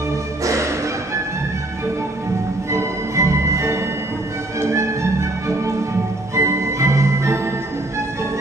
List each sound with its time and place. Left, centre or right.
0.4 s music: right
2.7 s music: right